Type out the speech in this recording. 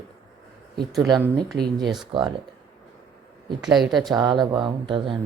ఇత్తులన్నీ clean చేసుకోవాలి. ఇట్లా ఇట చాలా బాగుంటుందండి.